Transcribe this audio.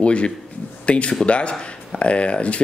Hoje tem dificuldade. A gente vê